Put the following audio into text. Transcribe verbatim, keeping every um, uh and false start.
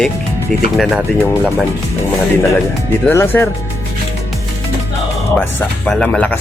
Titignan natin yung laman ng mga dinala niya. Dito na lang, sir. Basa pala, malakas.